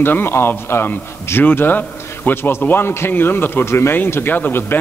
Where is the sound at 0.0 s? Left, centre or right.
Left.